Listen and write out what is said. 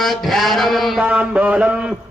ధ్యానం తాంబూలం.